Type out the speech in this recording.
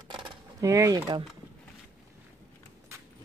There you go.